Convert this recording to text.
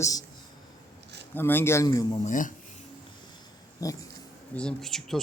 Hemen gelmiyor mamaya. Bak, bizim küçük tost.